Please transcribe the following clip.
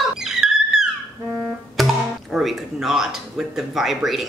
Or we could not with the vibrating.